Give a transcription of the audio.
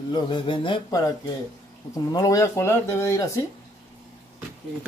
Los desvené para que, como no lo voy a colar, debe de ir así.